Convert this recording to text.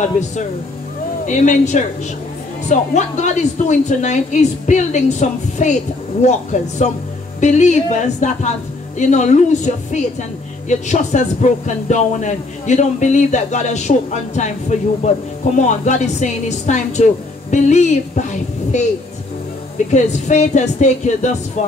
We serve. Amen, church. So what God is doing tonight is building some faith walkers, some believers that have, lose your faith and your trust has broken down and you don't believe that God has shown up on time for you. But come on, God is saying it's time to believe by faith, because faith has taken you thus far.